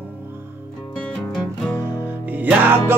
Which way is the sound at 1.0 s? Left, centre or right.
Centre.